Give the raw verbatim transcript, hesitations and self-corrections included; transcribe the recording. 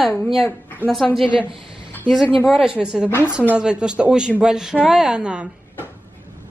У меня, на самом деле, язык не поворачивается это блюдцем назвать, потому что очень большая она.